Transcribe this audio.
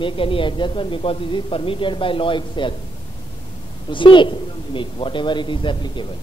Make any adjustment because it is permitted by law itself to the maximum limit, whatever it is applicable.